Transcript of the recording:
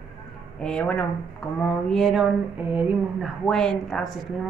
Bueno, como vieron, dimos unas vueltas, estuvimos.